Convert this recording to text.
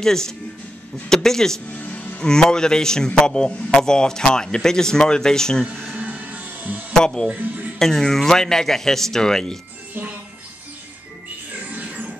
The biggest motivation bubble of all time. The biggest motivation bubble in Mega history.